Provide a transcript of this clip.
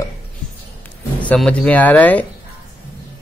समझ में आ रहा है?